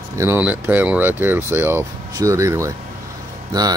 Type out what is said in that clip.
And on that panel right there, it'll say off. Should anyway. All right.